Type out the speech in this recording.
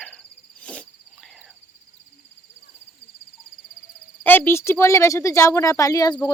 এই বৃষ্টি পড়লে বেশি তো যাবো না, পালিয়ে আসবো।